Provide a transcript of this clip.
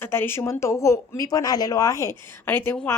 आता ऋषी म्हणतो, हो, मी पण आलेलो आहे. आणि तेव्हा.